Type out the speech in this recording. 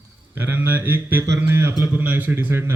कारण एक पेपरने आपलं पूर्ण आयुष्य डिसाईड नाही.